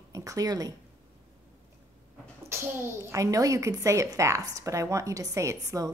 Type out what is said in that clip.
and clearly. Okay. I know you could say it fast, but I want you to say it slowly.